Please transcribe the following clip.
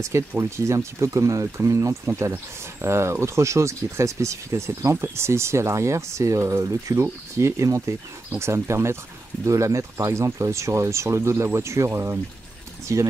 Casquette pour l'utiliser un petit peu comme une lampe frontale. Autre chose qui est très spécifique à cette lampe, c'est ici à l'arrière, c'est le culot qui est aimanté. Donc ça va me permettre de la mettre par exemple sur le dos de la voiture si jamais.